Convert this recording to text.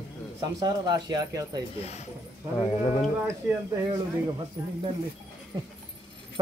ಸಂಸಾರ ರಾಶಿಯ ಕೇಳ್ತಾ ಇದ್ದೆ. ರಾಶಿ ಅಂತ ಹೇಳುದು ಈಗ ಫಸ್ಟ್ ನಿನ್ನಲ್ಲಿ.